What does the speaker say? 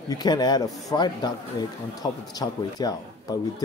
You can add a fried duck egg on top of the char kway teow, but we